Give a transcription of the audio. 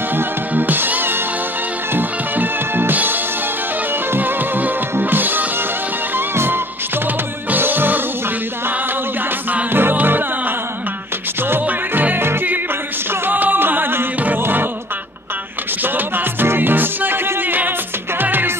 Чтобы гору влетал я с налетом, чтобы реки прыжком, а не вброд, чтоб достичь наконец горизонта.